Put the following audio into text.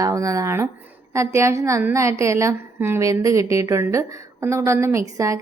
ാവുന്നതാണ്. അത്യാവശ്യം നന്നായിട്ട് എല്ലാം വെന്ത് കിട്ടിയിട്ടുണ്ട്. ഒന്നുകൂടെ ഒന്ന് മിക്സാക്കി.